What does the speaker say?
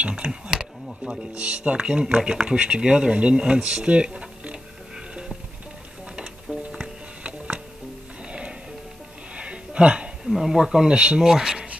Something like almost like it's stuck in, like it pushed together and didn't unstick. Huh, I'm going to work on this some more.